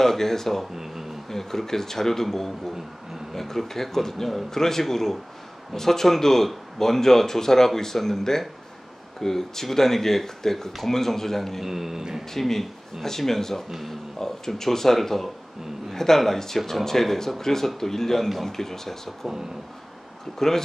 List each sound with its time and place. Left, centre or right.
0.0 s speech: centre
0.7 s speech: centre
1.3 s speech: centre
11.6 s a sound: centre
12.0 s speech: centre
12.4 s speech: centre
20.3 s speech: centre